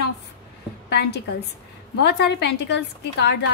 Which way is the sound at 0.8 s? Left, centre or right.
Left.